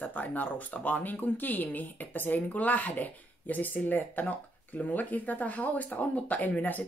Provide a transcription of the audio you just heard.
Tai narusta vaan niin kuin kiinni, että se ei niin kuin lähde. Ja siis silleen, että no kyllä mullakin tätä hauista on, mutta en minä.